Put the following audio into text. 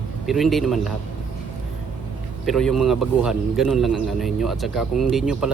Pero hindi naman lahat. Pero yung mga baguhan, ganun lang ang ano nyo. At saka kung hindi nyo pala